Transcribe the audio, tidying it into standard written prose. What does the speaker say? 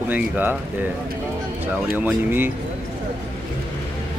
꼬맹이가. 예. 자, 우리 어머님이.